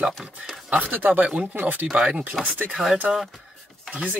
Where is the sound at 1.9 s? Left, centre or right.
Centre.